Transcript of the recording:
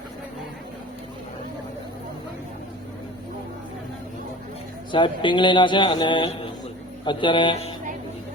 સાહેબ પિંગળીના છે અને અત્યારે.